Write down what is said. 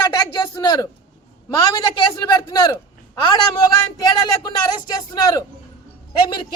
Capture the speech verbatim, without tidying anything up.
Attack చేస్తున్నారు, మా మీద కేసులు పెడుతున్నారు, ఆడ మోగా అని తేడా లేకుండా అరెస్ట్ చేస్తున్నారు. ఏ మీరు.